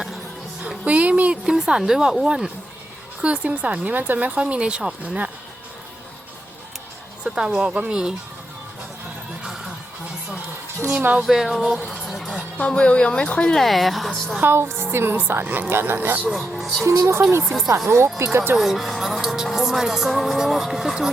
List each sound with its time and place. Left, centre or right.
0.9 s speech: right
1.5 s a woman's voice: centre
3.2 s speech: centre
7.3 s a woman's voice: centre
9.4 s music: centre
11.2 s a woman's voice: centre
12.4 s speech: left
13.6 s a woman's voice: centre
14.4 s a woman's voice: right
16.3 s a woman's voice: centre
16.8 s speech: right
17.4 s a woman's voice: centre
17.8 s a woman's voice: right
18.5 s speech: centre